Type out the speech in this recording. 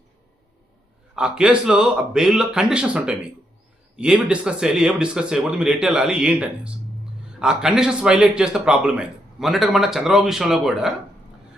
ఆ కేసులో ఆ బెయిల్లో కండిషన్స్ ఉంటాయి మీకు, ఏవి డిస్కస్ చేయాలి, ఏవి డిస్కస్ చేయకూడదు, మీరు ఎటు వెళ్ళాలి ఏంటి అనేసి. ఆ కండిషన్స్ వైలేట్ చేస్తే ప్రాబ్లం అయింది. మొన్నటికి మొన్న చంద్రబాబు విషయంలో కూడా.